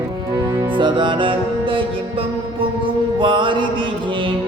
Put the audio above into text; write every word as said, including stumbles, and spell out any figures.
சதானந்த இன்பம் பொங்கும் வாரிதியே.